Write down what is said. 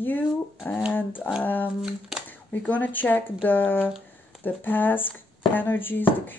You and we're gonna check the past energies, the